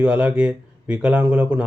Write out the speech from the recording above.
అలాగే వికలాంగులకు.